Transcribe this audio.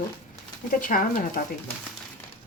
ते छान राहतात एकदम.